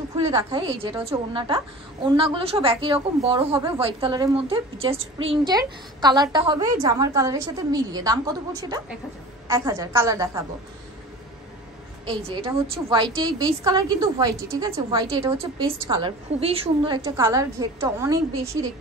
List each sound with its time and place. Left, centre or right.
0.2 s a woman's voice: centre
12.1 s a woman's voice: right